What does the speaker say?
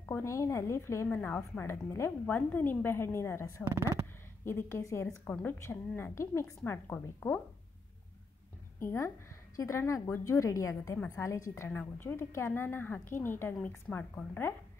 ಕೊನೆಯಲ್ಲಿ ಫ್ಲೇಮನ್ನು ಆಫ್ ಮಾಡಿದ್ಮೇಲೆ ಒಂದು ನಿಂಬೆಹಣ್ಣಿನ ರಸವನ್ನು ಇದಕ್ಕೆ ಸೇರಿಸ್ಕೊಂಡು ಚೆನ್ನಾಗಿ ಮಿಕ್ಸ್ ಮಾಡ್ಕೋಬೇಕು. ಈಗ ಚಿತ್ರಾನ್ನ ಗೊಜ್ಜು ರೆಡಿಯಾಗುತ್ತೆ, ಮಸಾಲೆ ಚಿತ್ರಾನ್ನ ಗೊಜ್ಜು. ಇದಕ್ಕೆ ಅನ್ನನ ಹಾಕಿ ನೀಟಾಗಿ ಮಿಕ್ಸ್ ಮಾಡಿಕೊಂಡ್ರೆ.